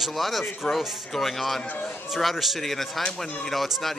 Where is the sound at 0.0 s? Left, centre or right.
Centre.